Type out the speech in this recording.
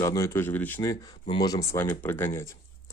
Одной и той же величины мы можем с вами прогонять.